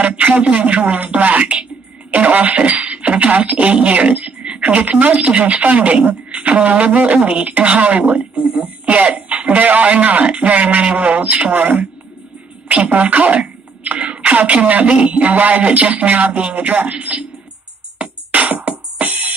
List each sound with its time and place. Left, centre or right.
0.0 s a sound: right
1.0 s speech: right
12.6 s speech: right
18.3 s music: right